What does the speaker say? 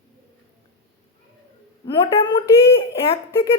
মোটামুটি 1 থেকে